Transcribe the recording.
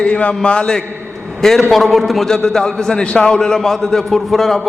ইমাম মালিক, এর পরবর্তী মুজাদ্দিদ আলফিসানি, শাহ উল্লাহ মুহাদ্দিস ফুরফুরার আবু।